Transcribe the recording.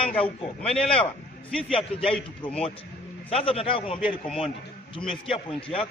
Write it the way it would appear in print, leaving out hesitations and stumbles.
Huko, umenielewa? Sisi hatujai tu promote. Sasa tunataka kumwambia Eric Omondi, tumesikia point yako.